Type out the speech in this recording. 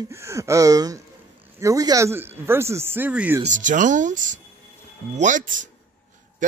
We got versus Sirius Jones. What?